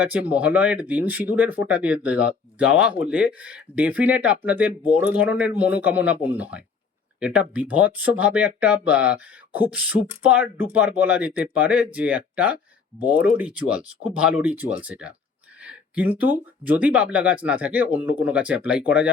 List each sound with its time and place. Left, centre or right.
0.0 s speech: centre